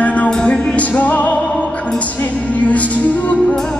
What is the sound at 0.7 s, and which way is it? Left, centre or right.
Music, left.